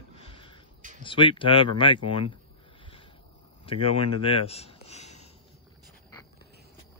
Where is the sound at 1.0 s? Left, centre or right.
Centre.